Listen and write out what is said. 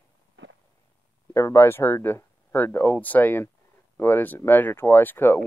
Everybody's heard the old saying, what is it, measure twice, cut